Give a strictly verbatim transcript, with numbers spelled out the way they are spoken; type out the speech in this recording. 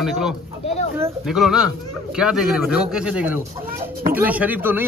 निकलो निकलो ना, क्या देख रहे हो? देखो कैसे देख रहे हो, इतने शरीफ तो नहीं।